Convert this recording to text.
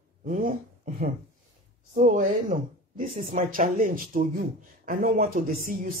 So, no, this is my challenge to you. I no want to dey see you.